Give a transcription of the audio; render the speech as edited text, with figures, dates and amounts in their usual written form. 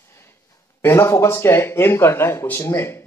पहला फोकस क्या है, एम करना है क्वेश्चन में।